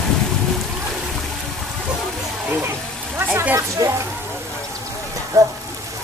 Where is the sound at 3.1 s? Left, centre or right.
Right.